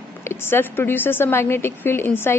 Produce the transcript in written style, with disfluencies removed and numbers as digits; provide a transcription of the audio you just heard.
itself produces a magnetic field inside.